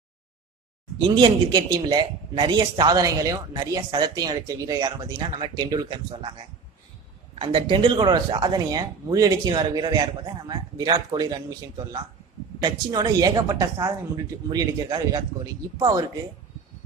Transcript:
Indian cricket டீமில் நிறைய சாதனைகளையும் நிறைய சதத்தையும் அடித்த வீரர் யாருன்னு பார்த்தீங்கன்னா நம்ம டெண்டுல்கர்னு சொன்னாங்க. அந்த டெண்டுல்கரோட சாதனையை முறியடிச்சுன்னு வர வீரர் யாருன்னு பார்த்தா நம்ம விராட் கோலி ரன் மிஷின் சொல்லலாம். சச்சினோட ஏகப்பட்ட சாதனை முறியடிச்சிருக்காரு விராட் கோலி. இப்போ அவருக்கு